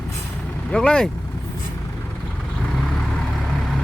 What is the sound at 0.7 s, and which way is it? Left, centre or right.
Speech, centre.